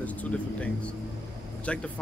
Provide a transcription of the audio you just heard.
There's two different things. Objectifying.